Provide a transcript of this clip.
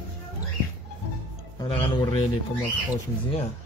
أنا غنوري لكم الخوت مزيان.